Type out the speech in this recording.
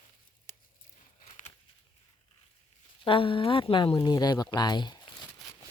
ปาด มามื้อนี้ได้บักหลาย